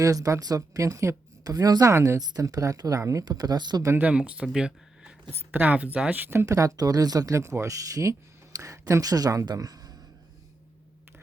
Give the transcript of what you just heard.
Jest bardzo pięknie powiązany z temperaturami. Po prostu będę mógł sobie sprawdzać temperatury z odległości tym przyrządem.